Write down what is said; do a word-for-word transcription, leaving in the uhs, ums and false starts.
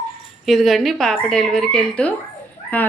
ఇదిగోండి, పాప డెలివరీకి వెళ్తూ.